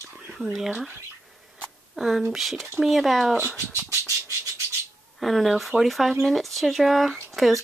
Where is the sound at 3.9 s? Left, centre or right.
Right.